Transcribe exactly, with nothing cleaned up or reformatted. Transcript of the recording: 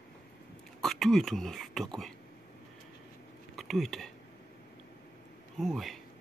Кто это у нас тут такой? Кто это? Ой.